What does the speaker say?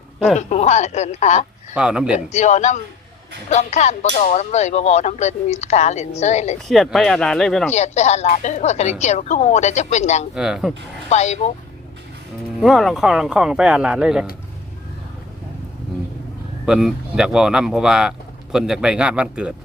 เออ ว่าเอิ้นหา เฝ้าน้ำเล่น สิเว้านำรำคาญบ่เว้านำเลยบ่เว้านำเลยมีขาเล่นเซยเลย เครียดไปอาลาดเลยพี่น้อง เครียดไปหาหลานเด้อว่าก็ได้เครียดว่าคือหมู่ได้จักเป็นหยัง เออ ไปบ่ ง้อลองคองลองคองไปอาลาดเลยเด้ เพิ่นอยากเว้านำเพราะว่าเพิ่นอยากได้งานวันเกิด